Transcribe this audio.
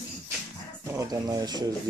Вот она еще здесь.